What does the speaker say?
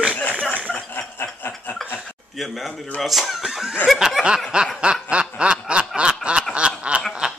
Yeah, mounted her outside.